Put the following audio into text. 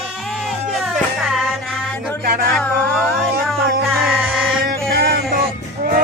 ᱠᱟᱰᱟ ᱠᱚ ᱛᱚᱞᱮ ᱠᱟᱱ ᱫᱚ᱾